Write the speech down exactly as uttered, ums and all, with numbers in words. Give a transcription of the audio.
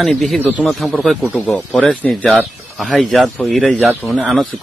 Ani bihik rutungna thangphuru kutugo forest ni jat ahai jat pho irai jat pho hwnwi ano.